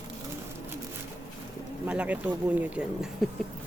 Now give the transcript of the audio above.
Malaki tubo nyo dyan.